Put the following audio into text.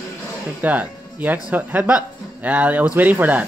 Take that. EX headbutt. Yeah, I was waiting for that.